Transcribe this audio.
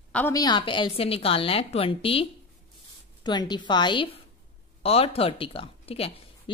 अब हमें यहाँ पे एलसीएम निकालना है 20, 25 और 30 का, ठीक है।